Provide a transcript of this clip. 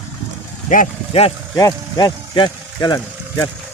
Gel gel gel gel gel gel anne gel.